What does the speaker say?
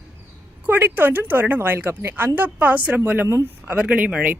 கொடி தோன்றும் தோரண வாயில் காப்பனே. அந்த பாசுரம் மூலமும் அவர்களையும் அழைத்து.